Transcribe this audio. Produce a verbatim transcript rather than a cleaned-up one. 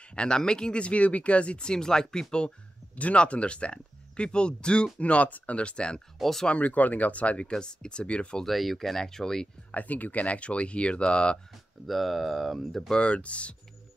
And I'm making this video because it seems like people do not understand. People do not understand. Also, I'm recording outside because it's a beautiful day. You can actually, I think you can actually hear the, the, the birds.